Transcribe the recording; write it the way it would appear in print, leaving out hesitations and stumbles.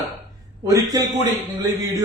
ഒരിക്കൽ കൂടി നിങ്ങൾ ഈ വീഡിയോ.